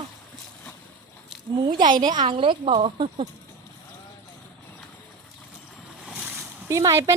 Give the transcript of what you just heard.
หมูใหญ่ในอ่างเล็กบอก ปีใหม่เป็น